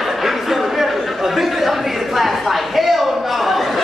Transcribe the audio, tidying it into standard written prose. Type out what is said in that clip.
He was America. Eventually, I'm be in the class like, hell no.